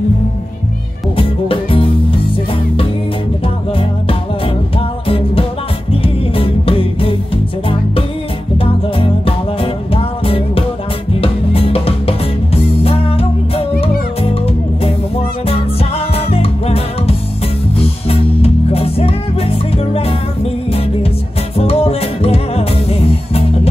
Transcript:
Said I need a dollar, dollar, dollar is what I need. Hey, hey. Said I need a dollar, dollar, dollar is what I need. And I don't know when I'm walking on solid ground, 'cause everything around me is falling down. Yeah.